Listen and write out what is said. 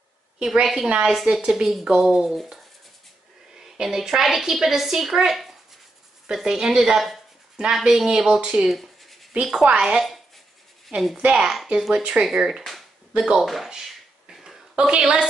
He recognized it to be gold. And they tried to keep it a secret, but they ended up not being able to be quiet, and that is what triggered the gold rush. Okay, let's